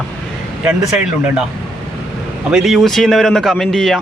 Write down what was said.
രണ്ട് സൈഡിലുണ്ട് കേട്ടോ. അപ്പോൾ ഇത് യൂസ് ചെയ്യുന്നവരൊന്ന് കമൻറ്റ് ചെയ്യുക.